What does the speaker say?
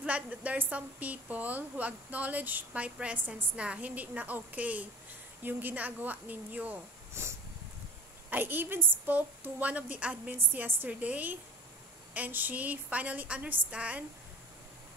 Glad that there are some people who acknowledge my presence na hindi na okay yung ginagawa ninyo. I even spoke to one of the admins yesterday and she finally understand.